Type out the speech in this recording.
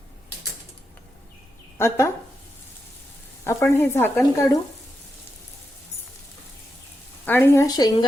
आता आपण हे झाकण काढू आणि ह्या शेंगा.